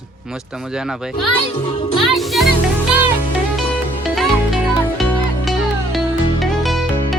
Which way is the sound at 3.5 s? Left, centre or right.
Centre.